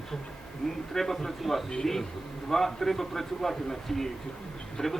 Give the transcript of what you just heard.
Ну, треба працювати. Рік, два, треба працювати над цією. Треба.